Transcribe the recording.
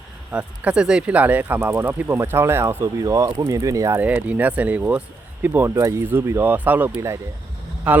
ခက်စိတ်စိတ်ဖြစ်လာတဲ့အခါမှာပေါ့နော်ဖိပွန်မချောင်းလိုက်အောင်ဆိုပြီးတော့အခုမြင်တွေ့နေရတဲ့ဒီနတ်စင်လေးကိုဖိပွန်အတွက်ရည်စူးပြီးတော့ဆောက်လုပ်ပေးလိုက်တယ်။ အား